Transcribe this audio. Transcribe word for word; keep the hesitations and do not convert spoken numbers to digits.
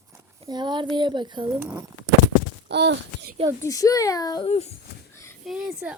Ne var diye bakalım. Ah ya düşüyor ya. Üf. Neyse.